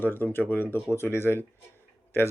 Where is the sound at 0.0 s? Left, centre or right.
Left.